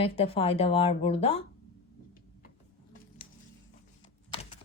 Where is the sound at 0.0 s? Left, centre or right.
Centre.